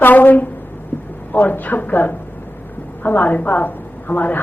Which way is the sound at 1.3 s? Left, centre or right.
Left.